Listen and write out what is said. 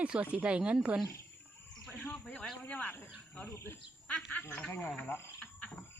สัวสิได้เงินเพิ่น ไปไปไปไปเขาดูเลย ได้ไงหมดละ